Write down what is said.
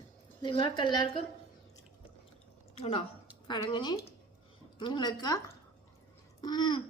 നിങ്ങൾക്കെല്ലാവർക്കും ആണോ പഴങ്കഞ്ഞി നിങ്ങളൊക്കെ?